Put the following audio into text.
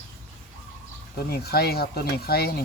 ตัวนี้ไข่ครับ ตัวนี้ไข่นี่